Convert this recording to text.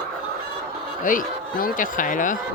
เฮ้ย น้องจะขายเหรอ?